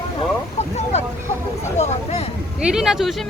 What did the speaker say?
커튼 쓴 거 같아. 예린아 조심해.